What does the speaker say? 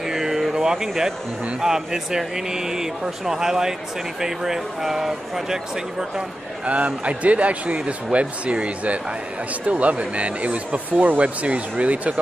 To The Walking Dead. Is there any personal highlights, any favorite projects that you've worked on? I did actually this web series that I still love it, man. It was before web series really took